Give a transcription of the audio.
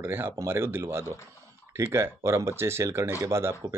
रहे हैं, आप हमारे को दिलवा दो, ठीक है। और हम बच्चे सेल करने के बाद आपको।